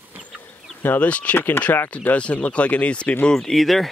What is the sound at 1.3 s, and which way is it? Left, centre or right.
Speech, left.